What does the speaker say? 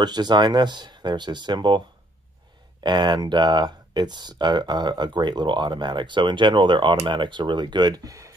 George designed this. There's his symbol. And it's a great little automatic. So in general, their automatics are really good.